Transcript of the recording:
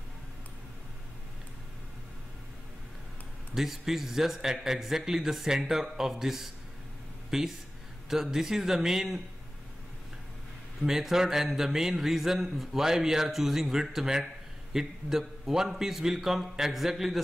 This piece just at exactly the center of this piece. So this is the main method and the main reason why we are choosing WidthMate. The one piece will come exactly the